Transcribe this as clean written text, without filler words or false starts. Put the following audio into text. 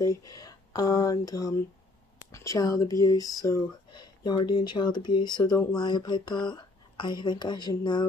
And child abuse, so you are doing child abuse, so don't lie about that. I think I should know.